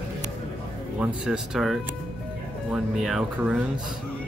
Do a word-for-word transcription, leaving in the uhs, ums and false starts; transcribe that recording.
One Sistart, one Meowcaroons.